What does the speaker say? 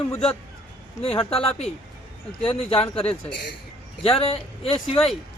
મુદતની હડતાલ આપી તેની જાણ કરેલ છે. જ્યારે એ સિવાય.